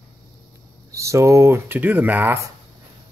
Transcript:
So to do the math,